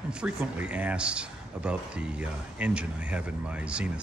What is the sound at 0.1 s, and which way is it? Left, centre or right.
A man's voice, centre.